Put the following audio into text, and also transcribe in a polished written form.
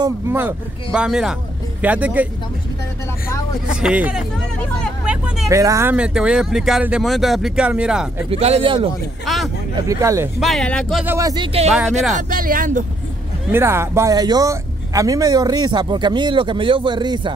Va, mira, fíjate que... Si está muy chiquita yo te la pago. Sí. Pero eso me lo dijo después cuando ya... Espérame, te voy a explicar, el demonio te va a explicar, mira. Explícale, diablo. Ah. Explícale. Vaya, la cosa fue así que yo vaya, mira. Estaba peleando. Mira, vaya, yo... A mí me dio risa, porque a mí lo que me dio fue risa.